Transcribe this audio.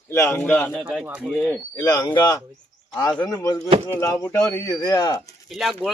એટલે અંગા આને કાંઈક કીએ. એટલે અંગા, આ છે ને મજબૂરીનો લાભ ઉઠાવો ને એ છે આ. એટલે આ.